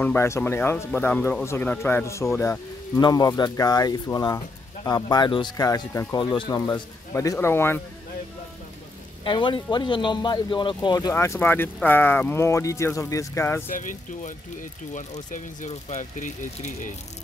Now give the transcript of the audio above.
Owned by somebody else, but I'm also gonna try to show the number of that guy. If you wanna buy those cars, you can call those numbers. But this other one, and what is your number if you wanna call to ask about the more details of these cars? 7212821 or 7053838.